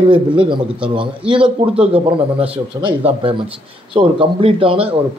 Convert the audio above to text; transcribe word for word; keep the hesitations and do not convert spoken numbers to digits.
Bill நமக்கு தருவாங்க. இதை கொடுத்ததுக்கப்புறம் நம்ம என்ன செய்வோம் சொன்னால் இதுதான் பேமெண்ட்ஸ். ஸோ ஒரு கம்ப்ளீட்டான ஒரு.